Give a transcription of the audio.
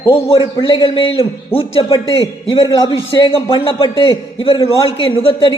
ஒவ்வொரு பிள்ளைகள் மேலும் ஊற்றப்பட்டு இவர்கள் அபிஷேகம் பண்ணப்பட்டு இவர்கள் வாழ்க்கை நுகத்தடி.